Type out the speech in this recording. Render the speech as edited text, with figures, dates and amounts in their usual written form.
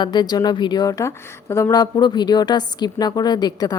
তাদের জন্য ভিডিওটা। তো তোমরা পুরো ভিডিওটা স্কিপ না করে দেখতে থাকো।